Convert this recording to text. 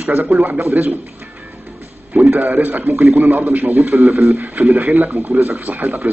كذا، كل واحد بياخد رزقه. وانت رزقك ممكن يكون النهارده مش موجود في اللي داخل لك، ممكن يكون رزقك في صحتك.